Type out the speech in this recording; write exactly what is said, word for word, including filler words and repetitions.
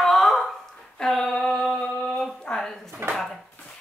Uh, ah, aspettate.